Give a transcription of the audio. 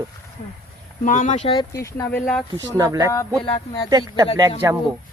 মামা সাহেব, Krishna black, Krishna black, black magic, প্রত্যেকটা ব্ল্যাক জাম্বো।